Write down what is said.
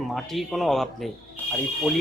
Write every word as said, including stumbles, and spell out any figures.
মাটির কোনো অভাব নেই। আর এই পলি।